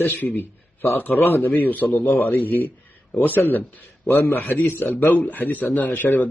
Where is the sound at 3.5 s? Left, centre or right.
Left.